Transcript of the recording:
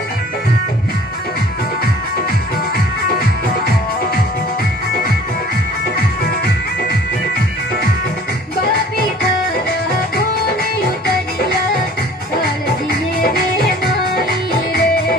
भाभी थारा बोल उतरिया कालजिए रे माई रे।